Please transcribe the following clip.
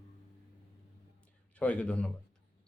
সবাইকে ধন্যবাদ।